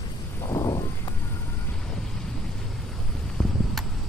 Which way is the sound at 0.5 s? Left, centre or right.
Centre.